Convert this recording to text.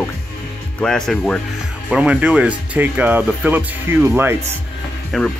Glass everywhere. What I'm going to do is take the Philips Hue lights and replace.